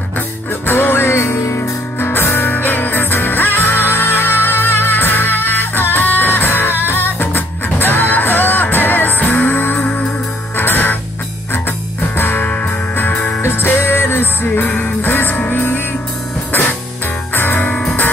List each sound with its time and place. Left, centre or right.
0.5 s music: left
12.2 s music: left
12.4 s music: left
17.3 s music: left